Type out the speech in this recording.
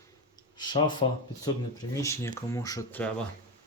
Шафа, підсобне приміщення, кому що треба.